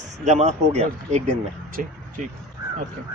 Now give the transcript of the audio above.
जमा हो गया एक दिन में। ठीक ठीक, ओके।